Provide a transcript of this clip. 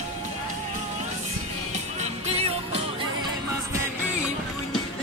Te envío poemas de mi puño.